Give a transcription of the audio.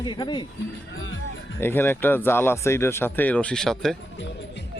এখানে একটা জাল আছে এটার সাথে, এই রশির সাথে।